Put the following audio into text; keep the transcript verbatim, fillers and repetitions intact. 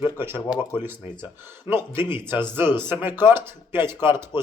Четвірка червова колісниця. Ну, дивіться, з семи карт, п'ять карт.